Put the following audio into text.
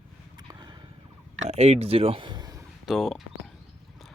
80। তো।